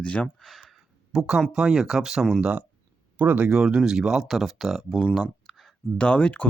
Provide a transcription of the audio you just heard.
Edeceğim. Bu kampanya kapsamında burada gördüğünüz gibi alt tarafta bulunan davet kodu.